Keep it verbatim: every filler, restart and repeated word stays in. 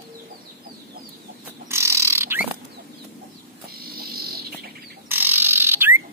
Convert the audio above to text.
(no speech)